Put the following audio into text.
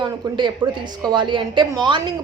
అనుకుంటే ఎప్పుడు తీసుకోవాలి అంటే మార్నింగ్.